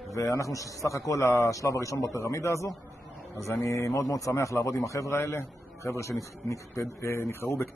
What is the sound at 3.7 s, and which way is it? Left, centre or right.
A man's voice, left.